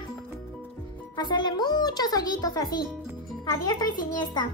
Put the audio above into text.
Hacerle muchos hoyitos así, a diestra y siniestra.